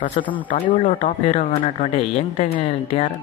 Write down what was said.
ప్రస్తుతం టాలీవుడ్లో టాప్ హీరోగా ఉన్నటువంటి యంగ్ టైగర్ ఎన్టీఆర్.